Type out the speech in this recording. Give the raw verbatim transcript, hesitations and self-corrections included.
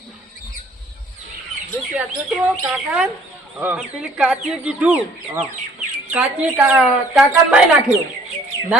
હું કહેતો તો કાકા, અને પેલી કાચીએ કીધું, કાચીએ કા- કાકા મારી નાખ્યો. ના.